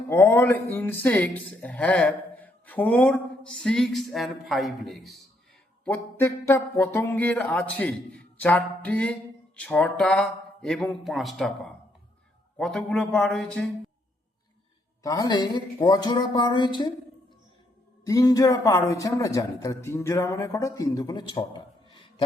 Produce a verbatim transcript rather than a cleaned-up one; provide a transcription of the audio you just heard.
All insects have four six and five legs. প্রত্যেকটা পতঙ্গের আছে চারটে, ছটা এবং পাঁচটা পা। কতগুলো পা রয়েছে? তাহলে ক জোড়া পা রয়েছে? তিন জোড়া পা রয়েছে আমরা জানি। তাহলে তিন জোড়া মানে কটা? তিন দুগুণে ছটা।